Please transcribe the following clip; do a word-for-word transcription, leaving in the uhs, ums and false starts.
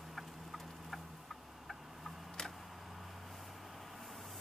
(no speech)